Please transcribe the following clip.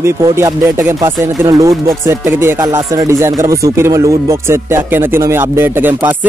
40 update එකෙන් පස්සේ එන තියෙන loot box set එක. ඉතින් ඒක ලස්සන ඩිසයින් කරපු සුපිරිම loot box set එකක් එන තියෙනවා මේ අප්ඩේට් එකෙන් පස්සේ.